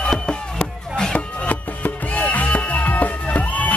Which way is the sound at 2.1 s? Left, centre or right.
Left.